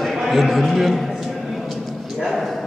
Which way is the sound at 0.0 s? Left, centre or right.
Centre.